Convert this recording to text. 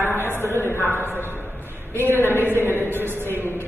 راح استغل انها آخر session. Being in an amazing and interesting.